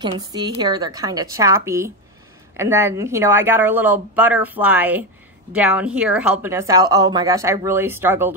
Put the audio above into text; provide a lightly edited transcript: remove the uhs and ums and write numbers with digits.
You can see here they're kind of choppy. And then, you know, I got our little butterfly down here helping us out. Oh my gosh, I really struggled.